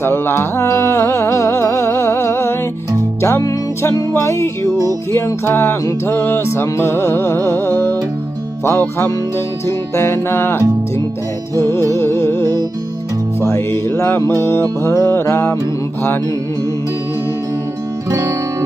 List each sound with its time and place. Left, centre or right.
0.0 s music: left
3.4 s music: left
4.1 s music: left
9.6 s music: left
18.1 s music: right